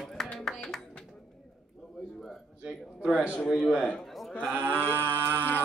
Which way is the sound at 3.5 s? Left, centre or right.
Centre.